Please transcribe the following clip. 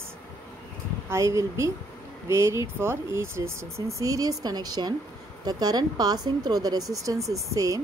I will be varied for each resistance. In series connection, the current passing through the resistance is same.